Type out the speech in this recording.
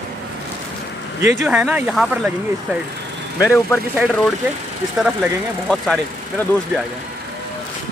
ये जो है ना यहाँ पर लगेंगे, इस साइड मेरे ऊपर की साइड रोड के इस तरफ लगेंगे बहुत सारे। मेरा दोस्त भी आ गया।